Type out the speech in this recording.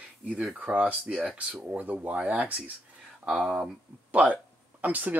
either across the X or the Y axes. But I'm still